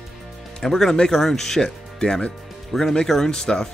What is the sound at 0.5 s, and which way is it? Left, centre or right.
Speech, centre.